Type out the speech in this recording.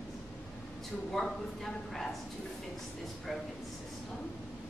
To work with Democrats to fix this broken system.